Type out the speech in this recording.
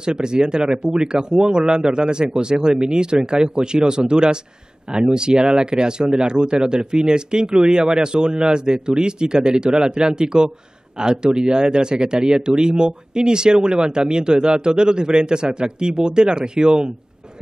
El presidente de la República, Juan Orlando Hernández, en Consejo de Ministros en Cayos Cochinos, Honduras, anunciará la creación de la Ruta de los Delfines, que incluiría varias zonas de turísticas del litoral Atlántico. Autoridades de la Secretaría de Turismo iniciaron un levantamiento de datos de los diferentes atractivos de la región.